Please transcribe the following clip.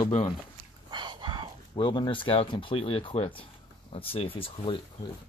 Boone. Oh, wow. Wilderness Scout completely equipped. Let's see if he's complete.